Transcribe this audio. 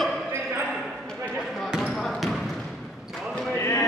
Yeah.